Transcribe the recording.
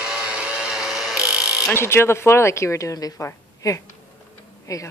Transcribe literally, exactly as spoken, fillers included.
Why don't you drill the floor like you were doing before? Here. Here you go.